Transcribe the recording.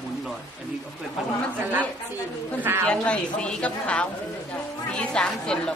หมุนหลอด อันนี้ก็เคย มันสิ เพิ่นสิเขียนไว้สีกับขาว สีสามเส้นแล้ว